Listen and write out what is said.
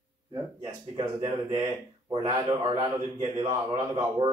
Yeah. Yes, because at the end of the day, Orlando didn't get, they lost. Orlando got worse.